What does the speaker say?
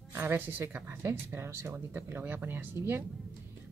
A ver si soy capaz, ¿eh? Esperad un segundito que lo voy a poner así bien.